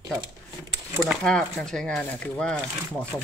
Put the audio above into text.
ครับ คุณภาพการใช้งานเนี่ยถือว่าเหมาะสม